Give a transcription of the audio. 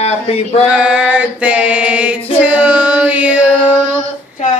Happy birthday to you.